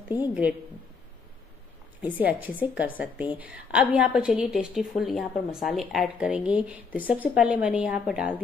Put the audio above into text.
हैं, ग्रेट इसे अच्छे से कर सकते हैं। अब यहाँ पर चलिए टेस्टीफुल यहाँ पर मसाले ऐड करेंगे। तो सबसे पहले मैंने यहाँ पर डाल